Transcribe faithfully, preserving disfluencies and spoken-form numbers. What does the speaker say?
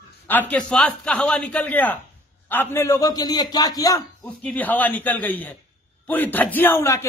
आपके स्वास्थ्य का हवा निकल गया, आपने लोगों के लिए क्या किया उसकी भी हवा निकल गई है, पूरी धज्जियां उड़ा के।